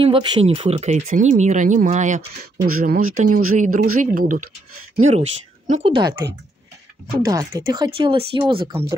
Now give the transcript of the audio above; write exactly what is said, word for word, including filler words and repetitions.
Им вообще не фыркается ни Мира, ни Майя уже. Может, они уже и дружить будут. Мирусь, ну куда ты? Куда ты? Ты хотела с ёзиком.